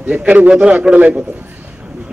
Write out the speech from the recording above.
ఎక్కడికి పోతారో అక్కడ అయిపోతారు.